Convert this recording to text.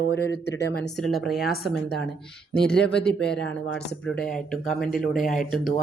ഓരോരുത്തരുടെ മനസ്സിലുള്ള പ്രയാസം എന്താണ്? നിരവധി പേരാണ് വാട്സപ്പിലൂടെ ആയിട്ടും കമൻറ്റിലൂടെ ആയിട്ടും ദുആ.